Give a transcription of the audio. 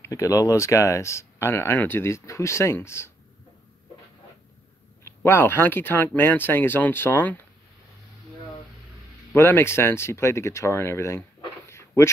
Look at all those guys. I don't do these. Who sings? Wow, Honky Tonk Man sang his own song? Yeah. Well, that makes sense. He played the guitar and everything. Which